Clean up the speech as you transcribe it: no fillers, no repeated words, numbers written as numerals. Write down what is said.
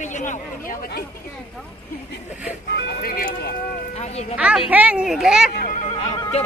เอาอีกแล้ว เอาเพลงอีกแล้ว จบ